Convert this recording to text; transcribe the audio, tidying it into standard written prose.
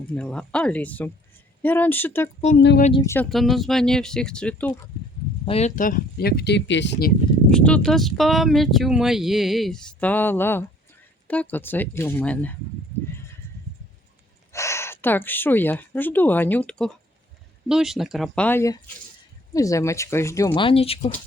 Помнила. Алісум. Я раньше так помнила, девчата, название всех цветов, а это, як в тій пісні, что-то с памятью моей стало. Так оце і у мене. Так, що я? Жду Анютку. Дощ накрапає. Ми з Емочкою ждемо Анечку.